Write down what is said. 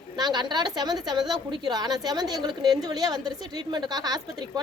நாங்கள் அன்றாட செமந்து செமந்து தான் குடிக்கிறோம். ஆனால் செமந்து எங்களுக்கு நெஞ்சு வலியாக வந்துருச்சு. ட்ரீட்மெண்ட்டுக்காக ஆஸ்பத்திரிக்கு.